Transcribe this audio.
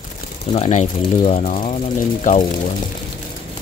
Cái loại này phải lừa nó lên cầu.